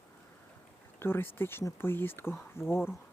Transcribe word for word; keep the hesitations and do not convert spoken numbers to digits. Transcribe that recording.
Туристичну поїздку вгору.